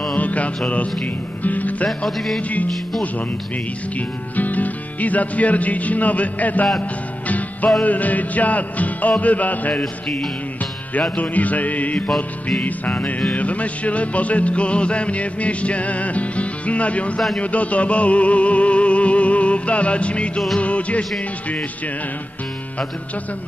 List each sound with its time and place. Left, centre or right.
0.1 s music: left
1.9 s music: centre
4.4 s music: left